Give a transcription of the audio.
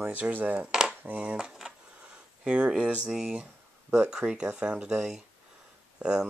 Anyways, there's that. And here is the Buck Creek I found today.